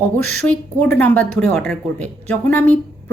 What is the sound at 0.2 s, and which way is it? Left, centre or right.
Speech, right.